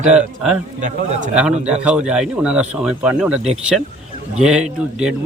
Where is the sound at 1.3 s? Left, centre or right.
Centre.